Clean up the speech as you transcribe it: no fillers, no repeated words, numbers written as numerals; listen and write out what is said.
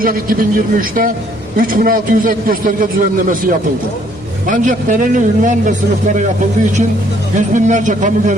Ocak 2023'te 3600 ek gösterge düzenlemesi yapıldı. Ancak belirli ünvan ve sınıflara yapıldığı için yüz binlerce kamu